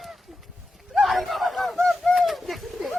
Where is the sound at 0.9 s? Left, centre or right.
Centre.